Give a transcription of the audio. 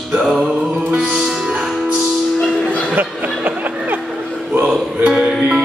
Those sluts. Well, maybe.